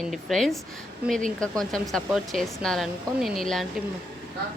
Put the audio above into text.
Friends. మీరు ఇంకా కొంచెం సపోర్ట్ చేస్తున్నారనుకో, నేను ఇలాంటి.